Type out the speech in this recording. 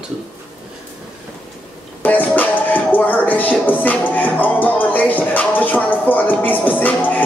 Typ. That splash, boy, I heard that shit specific. I don't got relation, I'm just trying to fuck to be specific.